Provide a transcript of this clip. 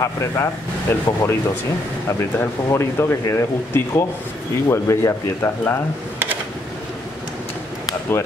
Apretar el fosforito, ¿sí? Aprietas el fosforito que quede justico y vuelves y aprietas la tuerca.